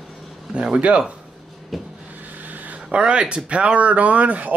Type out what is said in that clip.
There we go. All right, to power it on,